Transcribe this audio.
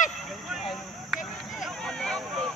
And then they